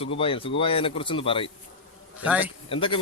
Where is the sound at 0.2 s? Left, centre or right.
Centre.